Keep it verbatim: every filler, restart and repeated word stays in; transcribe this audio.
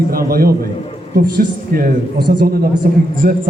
Tramwajowej. To wszystkie osadzone na wysokich drzewcach.